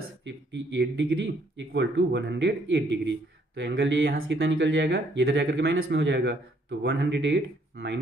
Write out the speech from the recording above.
58 degree equal to 108 degree। तो angle ये यहाँ से कितना निकल जाएगा, ये इधर जाकर के माइनस में हो जाएगा, तो 108 माइनस।